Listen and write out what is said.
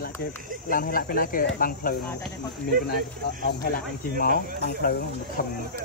គេឡានហេឡាពីណាគេបាំងផ្លូវមានពីណាអមហេឡាអង្គជីមកបាំងផ្លូវមកខឹង។